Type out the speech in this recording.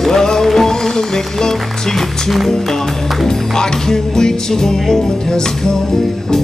Well, I wanna make love to you tonight. I can't wait till the moment has come.